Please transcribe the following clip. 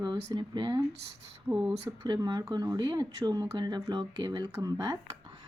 ಭಾವಿಸ್ತೀನಿ friends. So subscribe ಮಾಡ್ಕೊಂಡು ನೋಡಿ. ಅಚ್ಚು ಅಮ್ಮು ಕನ್ನಡ ವ್ಲಾಗ್ಗೆ welcome back.